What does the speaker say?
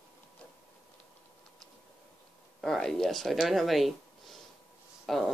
Alright, yeah, so I don't have any.